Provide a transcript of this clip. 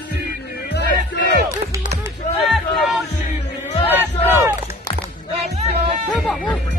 Let's go! Let's go, Let's go! Let's go! Come on.